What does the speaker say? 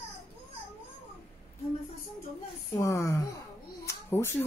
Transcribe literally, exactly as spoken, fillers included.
係咪發生咗咩事？哇，好舒服。